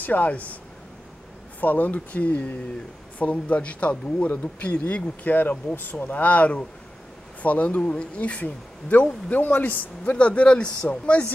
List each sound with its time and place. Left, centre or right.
0.0 s speech: left
1.6 s speech: left
5.3 s speech: left
10.1 s speech: left